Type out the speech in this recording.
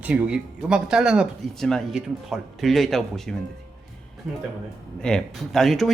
지금 여기 요만큼 잘라서 있지만 이게 좀 덜 들려 있다고 보시면 되세요. 투명 때문에. 예, 나중에 좀.